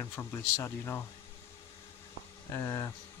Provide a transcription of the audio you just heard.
From Blizzard, you know.